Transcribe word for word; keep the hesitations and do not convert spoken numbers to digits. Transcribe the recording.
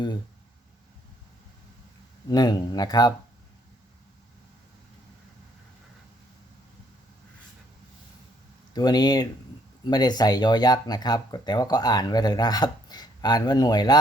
หนึ่งนะครับ ตัวนี้ไม่ได้ใส่ยอยักษ์นะครับ แต่ว่าก็อ่านไว้เถอะนะครับ อ่านว่าหน่วย